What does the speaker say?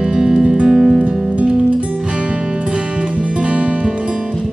(no speech)